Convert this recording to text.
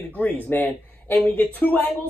Degrees, man. And when you get two angles,